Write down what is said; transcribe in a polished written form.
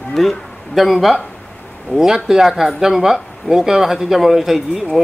Di dem ba ñàkk yaakaar, dem ba nañ koy waxee ci jamono tey jii.